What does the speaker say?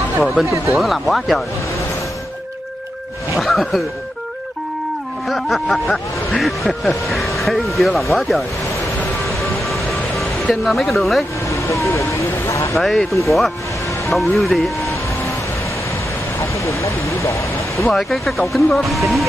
Rồi bên Trung Quốc nó làm quá trời. Thấy kia làm quá trời. Trên mấy cái đường đấy. Đây Trung Quốc đông như gì. Đúng rồi, cái cầu kính của nó.